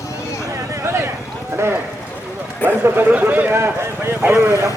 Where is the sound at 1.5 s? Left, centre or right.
Right.